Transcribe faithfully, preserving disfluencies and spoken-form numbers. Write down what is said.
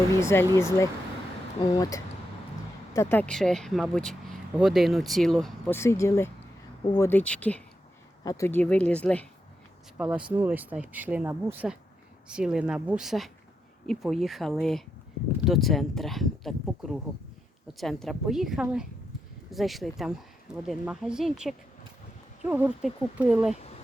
Залізли. От. Та так ще, мабуть, годину цілу посиділи у водички, а тоді вилізли, сполоснулись та й пішли на буса, сіли на буса і поїхали до центра. Так по кругу до центра поїхали, зайшли там в один магазинчик, йогурти купили.